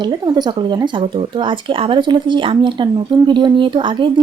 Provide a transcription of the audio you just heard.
চ্যানেলে তোমাদের সকলকে জানাই স্বাগত। তো আজকে আবারও চলে এসেছি আমি একটা নতুন ভিডিও নিয়ে। তো আগের দিন